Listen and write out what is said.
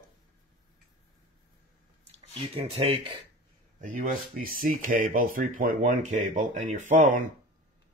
You can take a USB-C cable, 3.1 cable, and your phone.